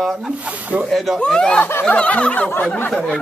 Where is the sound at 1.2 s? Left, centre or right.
Centre.